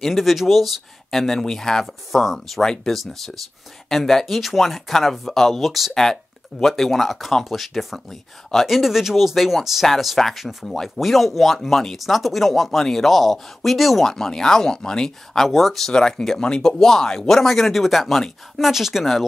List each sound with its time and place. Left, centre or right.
0.0 s speech: centre
1.1 s speech: centre
2.6 s speech: centre
2.9 s speech: centre
5.6 s speech: centre
8.6 s speech: centre
15.4 s speech: centre
15.9 s speech: centre